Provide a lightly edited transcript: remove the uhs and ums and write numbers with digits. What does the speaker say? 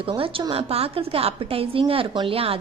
சும்மா பார்க்கறதுக்கு அப்படைசிங்காக இருக்கும் இல்லையா?